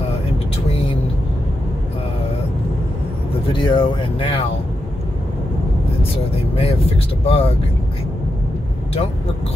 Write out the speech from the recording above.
In between the video and now, and so they may have fixed a bug. I don't recall.